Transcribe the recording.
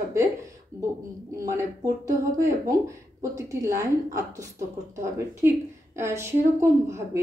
মানে পড়তে হবে এবং প্রতিটি লাইন আত্মস্থ করতে হবে। ঠিক সেরকমভাবে।